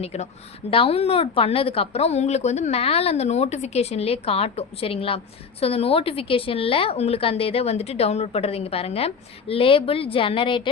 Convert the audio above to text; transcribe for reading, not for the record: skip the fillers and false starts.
பண்ணிக்கணும். டவுன்லோட் பண்ணதுக்கப்புறம் உங்களுக்கு வந்து மேலே அந்த நோட்டிஃபிகேஷன்லேயே காட்டும், சரிங்களா? ஸோ அந்த நோட்டிஃபிகேஷனில் உங்களுக்கு அந்த இதை வந்துட்டு டவுன்லோட் பண்ணுறது இங்கே பாருங்கள், லேபிள் ஜெனரேட்டட்.